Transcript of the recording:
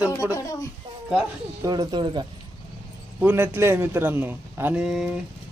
पुढं का थोडं थोडं का पुण्यातले आहे मित्रांनो आणि.